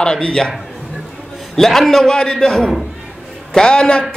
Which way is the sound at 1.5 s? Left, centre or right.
Centre.